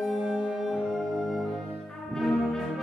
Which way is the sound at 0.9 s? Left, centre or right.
Centre.